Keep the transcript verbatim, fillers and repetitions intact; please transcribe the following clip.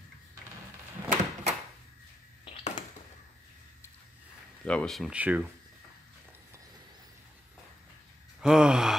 That was some chew.